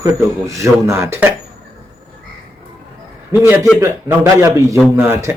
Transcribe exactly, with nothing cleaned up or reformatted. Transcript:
ခရစ်တော်ကိုယုံတာထက်မိမိအပြစ်အတွက်နောင်တရပြီးယုံတာထက်။